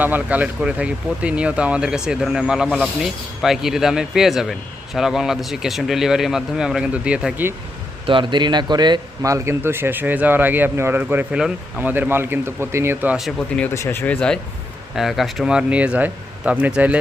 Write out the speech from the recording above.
মালামাল কালেক্ট করে থাকি। প্রতিনিয়ত আমাদের কাছে এ ধরনের মালামাল আপনি পাইকারি দামে পেয়ে যাবেন। সারা বাংলাদেশে ক্যাশ অন ডেলিভারির মাধ্যমে আমরা কিন্তু দিয়ে থাকি। তো আর দেরি না করে মাল কিন্তু শেষ হয়ে যাওয়ার আগে আপনি অর্ডার করে ফেলুন। আমাদের মাল কিন্তু প্রতিনিয়ত আসে, প্রতিনিয়ত শেষ হয়ে যায়, কাস্টমার নিয়ে যায়। তো আপনি চাইলে।